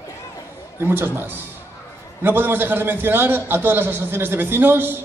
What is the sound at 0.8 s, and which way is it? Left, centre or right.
A man's voice, right.